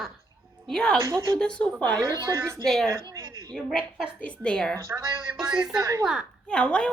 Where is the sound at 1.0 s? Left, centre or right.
Right.